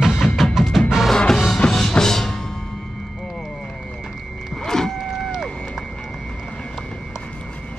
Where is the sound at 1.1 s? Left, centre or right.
Centre.